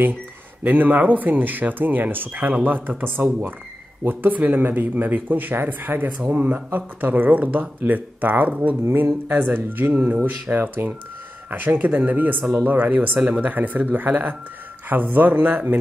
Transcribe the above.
لأن معروف إن الشياطين يعني سبحان الله تتصور، والطفل لما ما بيكونش عارف حاجة فهم أكتر عرضة للتعرض من أذى الجن والشياطين. عشان كده النبي صلى الله عليه وسلم، وده هنفرد له حلقة، حذرنا من.